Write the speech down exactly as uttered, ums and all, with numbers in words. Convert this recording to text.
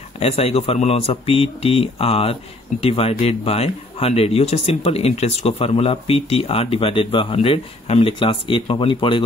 एसआईको formula आउँछ PTR divided by hundred. यो चाहिँ simple इन्ट्रेस्टको formula P T R divided by hundred, हामीले class एटमा पनि पढेको।